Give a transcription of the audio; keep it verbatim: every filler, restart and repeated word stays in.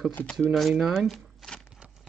To two ninety-nine.